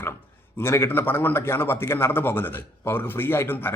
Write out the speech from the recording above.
ഇങ്ങനെ കിട്ടുന്ന പണം കൊണ്ടൊക്കെയാണ് വത്തിക്കാൻ നടന്നു പോകുന്നത്. അപ്പോൾ അവർക്ക് ഫ്രീ ആയിട്ടും തരാൻ.